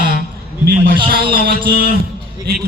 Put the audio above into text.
मी मशाल नावाचं एक.